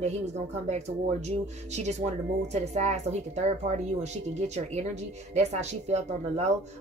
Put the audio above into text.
That he was going to come back towards you. She just wanted to move to the side so he could third party you and she can get your energy. That's how she felt on the low.